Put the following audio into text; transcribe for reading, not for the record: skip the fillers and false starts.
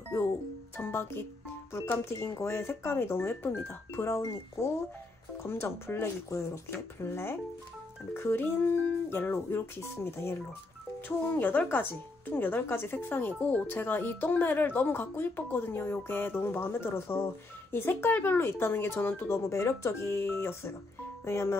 요 점박이 물감 튀긴 거에 색감이 너무 예쁩니다. 브라운 있고 검정 블랙 있고요. 이렇게 블랙, 그다음에 그린, 옐로우 이렇게 있습니다. 옐로우. 총 8가지 색상이고 제가 이 떡메를 너무 갖고 싶었거든요. 요게 너무 마음에 들어서 이 색깔별로 있다는 게 저는 또 너무 매력적이었어요. 왜냐면